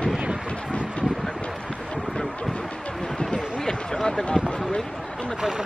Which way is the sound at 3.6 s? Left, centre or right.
Left.